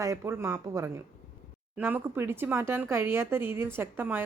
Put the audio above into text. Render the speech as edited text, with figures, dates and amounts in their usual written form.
ആയപ്പോൾ മാപ്പ് പറഞ്ഞു. നമുക്ക് പിടിച്ചു മാറ്റാൻ കഴിയാത്ത രീതിയിൽ ശക്തമായ.